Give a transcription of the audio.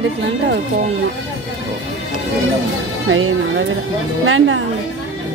எடுக்கலான்ட்டு அவர் போகணும். ஐயோ, நல்லாவே இல்லை. வேண்டாம்.